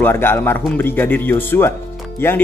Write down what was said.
Keluarga almarhum Brigadir Yosua yang